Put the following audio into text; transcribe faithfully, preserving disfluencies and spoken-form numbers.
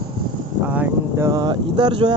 And इधर जो है।